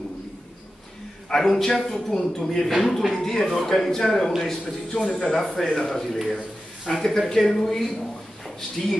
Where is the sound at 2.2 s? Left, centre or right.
Left.